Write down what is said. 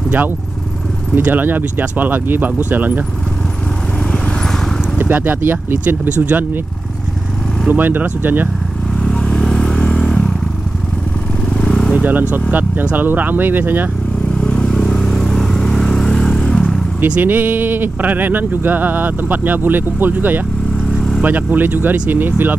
Jauh. Ini jalannya habis diaspal lagi, bagus jalannya. Tapi hati-hati ya, licin habis hujan ini. Lumayan deras hujannya. Ini jalan shortcut yang selalu ramai biasanya. Di sini Pererenan juga tempatnya bule kumpul juga ya. Banyak bule juga di sini, villa.